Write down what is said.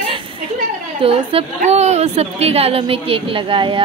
तो सबको सबके गालों में केक लगाया।